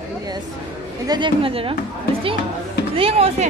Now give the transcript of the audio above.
Yes, इधर देखना जरा दृष्टि, इधर ꯌꯦꯡꯉꯣ ꯁꯦ।